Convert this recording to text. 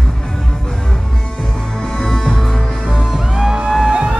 (no speech)